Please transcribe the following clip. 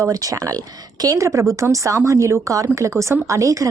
Our channel. కేంద్ర ప్రభుత్వం సామాన్యులు, కార్మికుల కోసం అనేక